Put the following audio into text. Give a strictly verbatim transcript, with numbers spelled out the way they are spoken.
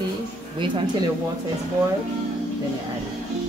Wait until your water is boiled, then you add it.